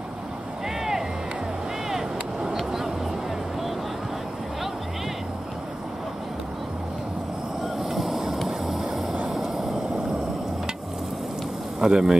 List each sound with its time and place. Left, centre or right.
1.9 s a sound: centre
7.8 s vehicle: centre
11.8 s speech: centre